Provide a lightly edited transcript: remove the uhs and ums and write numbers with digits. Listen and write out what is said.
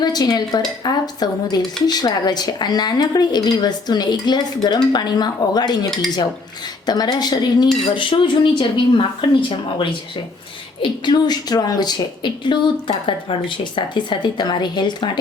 Channel પર આપ સૌનું દિલથી સ્વાગત છે. આ નાનકડી એવી વસ્તુને એક ગ્લાસ ગરમ પાણીમાં ઓગાળીને પી જાઓ, તમારા શરીરની વર્ષો જૂની ચરબી માખણની જેમ ઓગળી જશે. એટલું સ્ટ્રોંગ છે, એટલું તાકાતવાળું છે, સાથે સાથે તમારી હેલ્થ માટે.